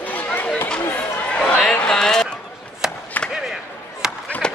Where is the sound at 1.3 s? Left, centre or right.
Centre.